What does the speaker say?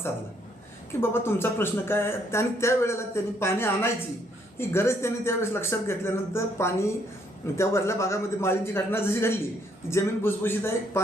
साधला की बाबा तुमचा प्रश्न काय आहे. आणि त्यावेळेला त्यांनी पाणी आणायची ही गरज त्यांनी त्यावेळेस लक्षात घेतल्यानंतर पाणी त्या वरल्या भागामध्ये माळींची घटना जशी घडली, ती जमीन भुसभुशीत आहे.